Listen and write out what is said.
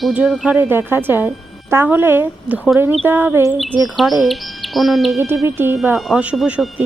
পুজোর ঘরে দেখা যায়, তাহলে ধরে নিতে হবে যে ঘরে কোনো নেগেটিভিটি বা অশুভ শক্তি।